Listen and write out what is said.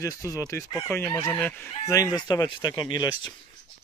Zł spokojnie możemy zainwestować w taką ilość.